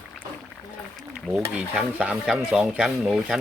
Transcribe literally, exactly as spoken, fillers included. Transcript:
หมูกี่ชั้นสามชั้นสองชั้นหมูชั้น